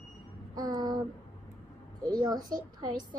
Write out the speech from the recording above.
Your sick person.